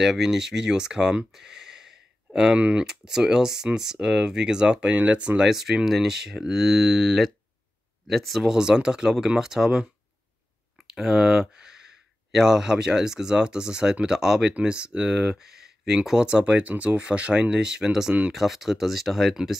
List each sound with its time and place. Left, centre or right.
0.0 s speech: centre
5.5 s speech: centre